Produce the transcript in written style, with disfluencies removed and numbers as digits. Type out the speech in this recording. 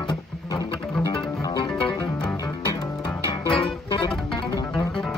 (no speech)